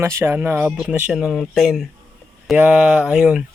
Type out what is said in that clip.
Na siya, naabot na siya ng 10. Kaya ayun.